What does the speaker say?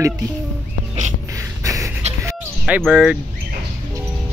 Hi, bird.